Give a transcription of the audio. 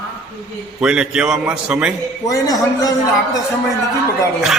કોઈને કહેવામાં સમય કોઈને સમજાવીને આપણે સમય નથી બગાડવાનો.